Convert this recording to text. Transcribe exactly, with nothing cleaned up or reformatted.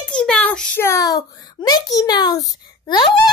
Mickey Mouse Show! Mickey Mouse, the